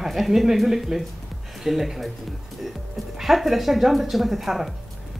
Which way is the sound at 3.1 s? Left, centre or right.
Centre.